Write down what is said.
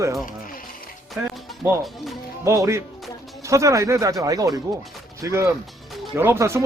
거예요. 예. 뭐 우리 처제나 이런 애들 아직 나이가 어리고 지금 19살,